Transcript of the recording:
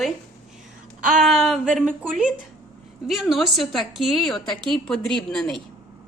А вермикуліт, він ось отакий подрібнений.